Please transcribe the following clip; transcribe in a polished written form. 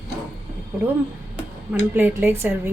ఇప్పుడు మనం ప్లేట్లోకి సర్వింగ్.